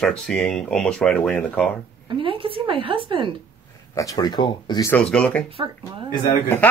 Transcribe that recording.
Start seeing almost right away in the car. I mean, I can see my husband. That's pretty cool. Is he still as good looking? Is that a good?